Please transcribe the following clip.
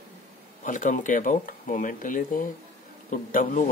Fulcrum के about moment ले लेते हैं। तो W।